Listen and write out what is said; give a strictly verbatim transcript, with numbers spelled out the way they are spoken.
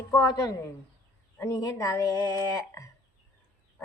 ก็ต้นนี่อันนี้เฮ็ดดาแล。